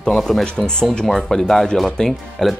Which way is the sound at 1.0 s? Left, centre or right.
Centre.